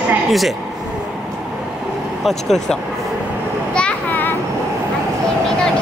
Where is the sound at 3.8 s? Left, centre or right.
Centre.